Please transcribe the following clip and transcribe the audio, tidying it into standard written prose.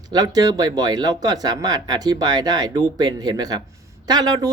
เราเจอบ่อยๆ เราก็สามารถอธิบายได้ดูเป็นเห็นไหมครับ ถ้าเราดู